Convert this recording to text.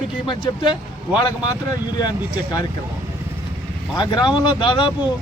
ఇవ్వమని చెప్తే వాళ్ళకి మాత్రమే యూరియా అందించే కార్యక్రమం. మా గ్రామంలో దాదాపు